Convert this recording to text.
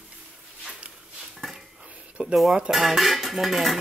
Put the water on. Mommy and